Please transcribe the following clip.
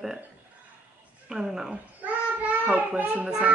Bit, I don't know, hopeless in the sense.